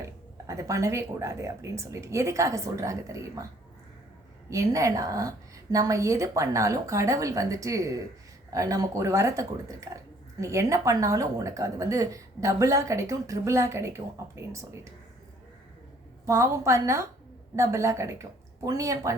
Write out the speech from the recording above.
அது பண்ணவே கூடாது அப்படின்னு சொல்லிட்டு எதுக்காக சொல்கிறாங்க தெரியுமா? என்னன்னா, நம்ம எது பண்ணாலும் கடவுள் வந்துட்டு நமக்கு ஒரு வரத்தை கொடுத்துருக்காரு. நீ என்ன பண்ணாலும் உனக்கு அது வந்து டபுளாக கிடைக்கும், ட்ரிபிளாக கிடைக்கும் அப்படின்னு சொல்லிட்டு. பாவம் பண்ணால் டபுளாக கிடைக்கும், புண்ணியம் பண்ண.